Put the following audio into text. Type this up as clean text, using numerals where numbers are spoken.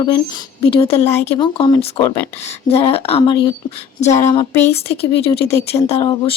ভিডিওতে লাইক এবং কমেন্টস করবেন। যারা আমার পেজ থেকে ভিডিওটি দেখছেন তারা অবশ্যই।